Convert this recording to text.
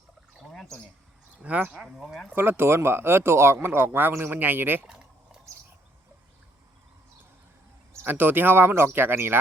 บ่แม่นตัวนี้ ฮะ ตัวนี้บ่แม่น คนละตัวมันบ่ เออ ตัวออกมันออกมาบางนึงมันใหญ่อยู่เด้ อันตัวที่เฮาว่ามันออกจากอันนี้ละ